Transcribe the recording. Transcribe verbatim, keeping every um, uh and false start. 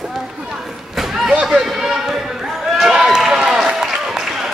Block it. Nice job.